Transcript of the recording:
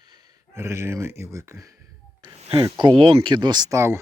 Режими і вики. Колонки достав.